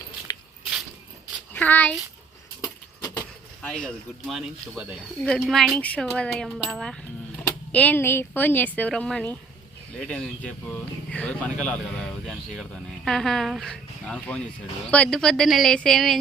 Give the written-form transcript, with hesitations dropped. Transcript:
Hi. Hi కాదు, good morning, శుభోదయం. Good morning, శుభోదయం బావా. ఏంది ఫోన్ చేస్తావు రమ్మని? లేట్ అయింది చెప్పు, రోజు పనికి వెళ్ళాలి కదా ఉదయాన్నే చీకటితోనే. ఆహా. నాన్న ఫోన్ చేశాడు. పొద్దు పొద్దున్న లేసి ఏమేం